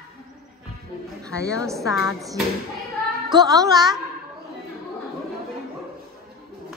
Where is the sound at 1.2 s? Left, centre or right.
Centre.